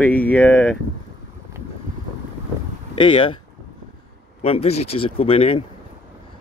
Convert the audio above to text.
We here, when visitors are coming in,